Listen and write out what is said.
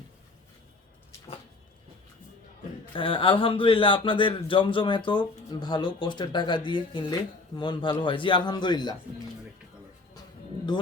আলহামদুলিল্লাহ, আপনাদের জমজম এত ভালো, কষ্টের টাকা দিয়ে কিনলে মন ভালো হয়। জি আলহামদুলিল্লাহ। আরেকটা কালার।